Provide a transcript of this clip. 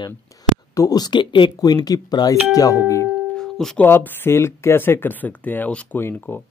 तो उसके एक कोइन की प्राइस क्या होगी, उसको आप सेल कैसे कर सकते हैं उस कोइन को।